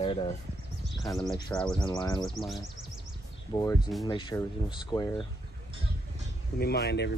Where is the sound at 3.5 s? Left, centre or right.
Centre.